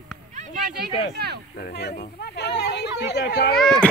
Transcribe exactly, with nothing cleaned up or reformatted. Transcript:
Come on, Jake, let's go. Is that a handball? Come on, Kylie. Get that, Kylie.